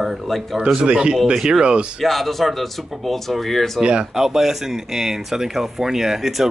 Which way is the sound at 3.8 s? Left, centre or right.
Right.